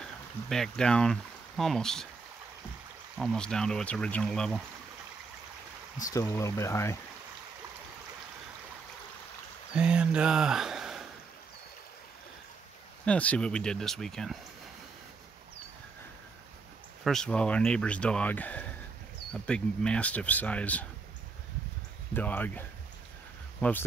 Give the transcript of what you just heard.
Back down, almost down to its original level. It's still a little bit high. And let's see what we did this weekend. First of all, our neighbor's dog, a big mastiff size dog, loves to